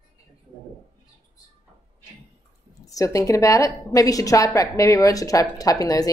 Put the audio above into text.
Still thinking about it? Maybe you should try, maybe everyone should try typing those in.